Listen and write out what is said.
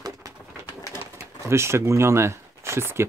Wyszczególnione wszystkie